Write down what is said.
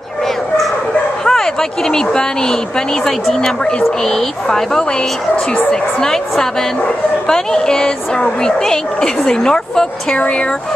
Hi, I'd like you to meet Bunny. Bunny's ID number is A5082697. Bunny is, or we think, is a Norfolk Terrier.